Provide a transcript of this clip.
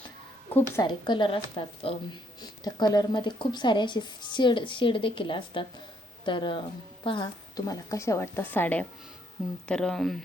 खूप सारे कलर असतात. त्या कलरमध्ये खूप सारे असे शेड शेड देखील असतात. तर पहा तुम्हाला कशा वाटतात साड्या. तर.